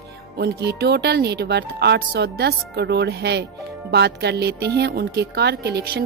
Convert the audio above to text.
उनकी total net worth 810 crore है। बात कर लेते हैं उनके कार कलेक्शन।